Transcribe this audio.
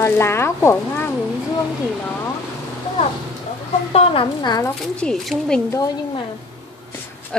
Lá của hoa hướng dương thì nó tức là nó cũng không to lắm, lá nó cũng chỉ trung bình thôi, nhưng mà.